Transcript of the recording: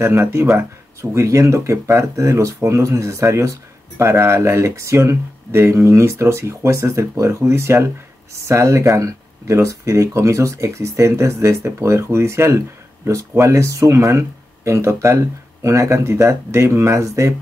Alternativa, sugiriendo que parte de los fondos necesarios para la elección de ministros y jueces del Poder Judicial salgan de los fideicomisos existentes de este Poder Judicial, los cuales suman en total una cantidad de más de